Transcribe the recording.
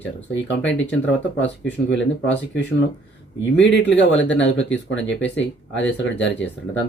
So ఈ complaint ఇచ్చిన తర్వాత ప్రాసిక్యూషన్కి వెళ్ళింది. ప్రాసిక్యూషన్ ఇమీడియట్గా వాళ్ళిద్దరిని అదుపులో తీసుకోండి అని చెప్పేసి ఆదేశాలు కూడా జారీ చేస్తారు. దాని